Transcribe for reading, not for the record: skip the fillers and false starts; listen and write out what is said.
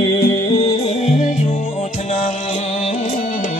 យូរឆ្នាំ។